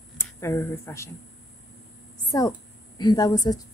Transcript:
Very refreshing. So that was it.